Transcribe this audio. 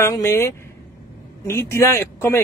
මේ නීති නම් ඔක්කොම.